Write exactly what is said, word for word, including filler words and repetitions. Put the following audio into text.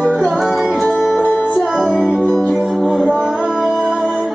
ไร เมื่อใจ ยังรัก